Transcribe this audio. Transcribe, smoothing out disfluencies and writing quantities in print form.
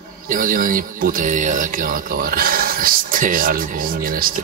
Yo no tengo ni puta idea de qué van a acabar este álbum ni en este.